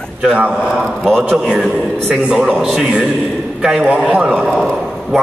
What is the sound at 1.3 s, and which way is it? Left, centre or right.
A man's voice, centre.